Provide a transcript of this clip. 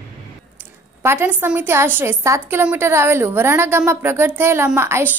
પાટણ સમિતિ આશરે 7 કિલોમીટર આવેલું વરાણા ગામમાં પ્રગટ થયેલા માં આઈ.